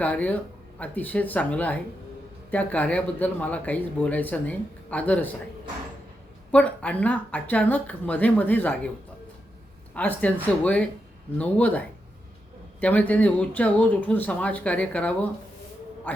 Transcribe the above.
कार्य अतिशय चांगलं आहे. त्या कार्याबद्दल मला काहीच बोलायचं नाही, आदरच आहे. पण अण्णा अचानक मध्ये मध्ये जागे होतात. आज त्यांचं वय 90 आहे, त्यामुळे त्यांनी रोजच्या रोज उठून समाजकार्य करावं.